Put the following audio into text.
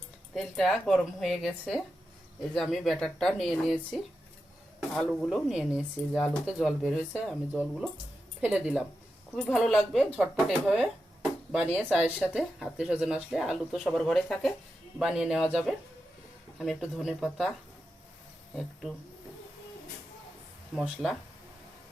তেলটা গরম হয়ে গেছে। এই যে আমি ব্যাটারটা নিয়ে নিয়েছি, আলুগুলো নিয়ে নিয়েছি। এই যে আলুতে জল বের হয়েছে, আমি জলগুলো ফেলে দিলাম। খুবই ভালো লাগবে ঝটপট এভাবে বানিয়ে চায়ের সাথে, আত্মীয় স্বজন আসলে আলু তো সবার ঘরে থাকে, বানিয়ে নেওয়া যাবে। আমি একটু ধনে পাতা, একটু মশলা।